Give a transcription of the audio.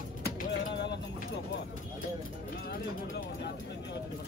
போய் எதனா வேலை இருந்தால் முடிச்சுட்டு வா, போ. என்ன வேலையை போடல, ஒரு.